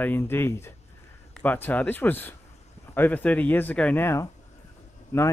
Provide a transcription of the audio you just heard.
Indeed. But this was over 30 years ago now.